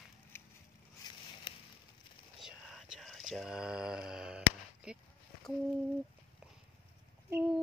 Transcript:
Cha cha cha. Kik.